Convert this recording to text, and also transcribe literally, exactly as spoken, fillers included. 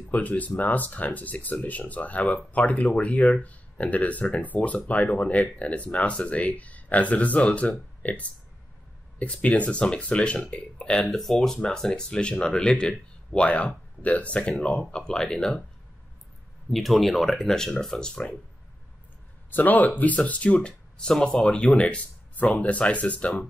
Equal to its mass times its acceleration. So I have a particle over here, and there is a certain force applied on it, and its mass is A. As a result, it experiences some acceleration A, and the force, mass, and acceleration are related via the second law applied in a Newtonian or inertial reference frame. So now we substitute some of our units from the S I system.